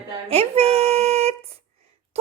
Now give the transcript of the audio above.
Evet.